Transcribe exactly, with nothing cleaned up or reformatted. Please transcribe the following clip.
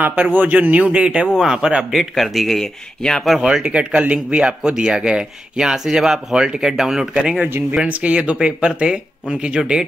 पर वो जो न्यू डेट है वो वहाँ पर अपडेट कर दी गई है। यहाँ पर हॉल टिकट का लिंक भी आपको दिया गया है। यहाँ से जब आप hall ticket download करेंगे और जिन स्टूडेंट्स के ये दो पेपर थे उनकी जो डेट।